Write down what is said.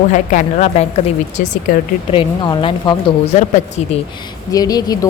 ہے کینرا بینک دے وچ security training online farm 2025 دے، جیہڑی کہ